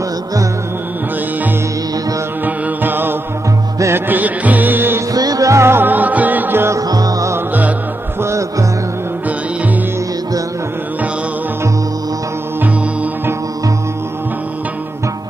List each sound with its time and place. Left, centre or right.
2.4 s music: right
5.1 s music: right
5.6 s music: right
5.9 s music: right
6.9 s music: right
8.2 s music: right